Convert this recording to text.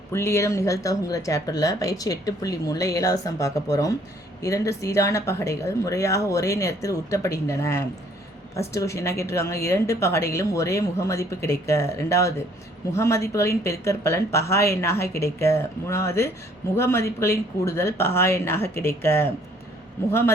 புள்ளியியலும் நிகழ்தகவுங்கிற சாப்டரில் பயிற்சி 8.3 ஏழாவது சம் பார்க்க போகிறோம். இரண்டு சீரான பகடைகள் முறையாக ஒரே நேரத்தில் உருட்டப்படுகின்றன. ஃபஸ்ட்டு கொஸ்டின் என்ன கேட்டிருக்காங்க? இரண்டு பகடைகளும் ஒரே முகமதிப்பு கிடைக்க. ரெண்டாவது, முகமதிப்புகளின் பெருக்கற்பலன் பகா எண்ணாக கிடைக்க. மூணாவது, முகமதிப்புகளின் கூடுதல் பகா எண்ணாக கிடைக்க. முக.